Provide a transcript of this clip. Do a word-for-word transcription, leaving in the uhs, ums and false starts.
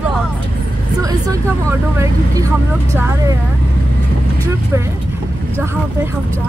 So इस वक्त हम ऑटो में, क्योंकि हम लोग जा रहे हैं ट्रिप पे, जहाँ पे हम जा।